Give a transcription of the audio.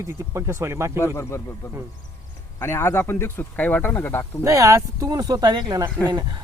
होती ती पंखेसवाली माकी होती. बरोबर बरोबर बरोबर आणि आज आपण देखतो, काही वाटा ना का डाग तुम्ही? नाही, आज तुम्ही स्वतः देखला ना, नाही ना.